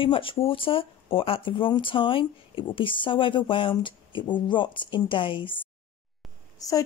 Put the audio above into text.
Too much water or at the wrong time, it will be so overwhelmed it will rot in days. So